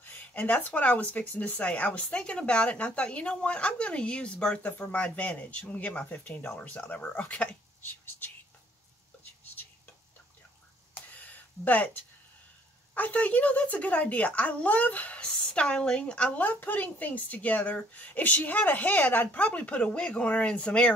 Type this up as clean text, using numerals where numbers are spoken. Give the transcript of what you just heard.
And that's what I was fixing to say. I was thinking about it, and I thought, you know what? I'm going to use Bertha for my advantage. I'm going to get my $15 out of her. Okay. She was cheap. But she was cheap. Don't tell her. But I thought, you know, that's a good idea. I love styling. I love putting things together. If she had a head, I'd probably put a wig on her and some earrings.